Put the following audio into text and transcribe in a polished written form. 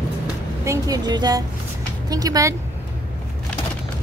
Thank you, Judah. Thank you, bud.